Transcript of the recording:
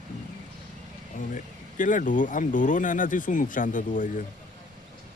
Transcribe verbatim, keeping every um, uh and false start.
હવે કેટલા ઢોર, આમ ઢોરોને આનાથી શું નુકસાન થતું હોય છે?